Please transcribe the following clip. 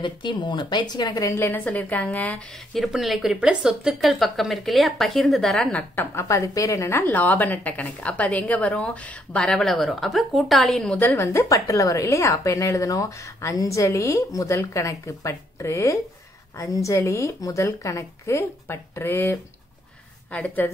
23. பயிற்சி கணக்கு 2ல என்ன சொல்லியிருக்காங்க? இருப்பு நிலை குறிப்புல சொத்துக்கள் பக்கம் இருக்கு இல்லையா, பகிர்ந்து தரா நட்டம். அப்ப அது பேர் என்னன்னா லாப நட்ட கணக்கு. அப்ப அது எங்க வரும்? வரவுல வரும். அப்ப கூட்டாளியின் முதல் வந்து பற்றுல வரும் இல்லையா? அப்ப என்ன எழுதணும்? அஞ்சலி முதல் கணக்கு பற்று, அஞ்சலி முதல் கணக்கு பற்று. அடுத்தது.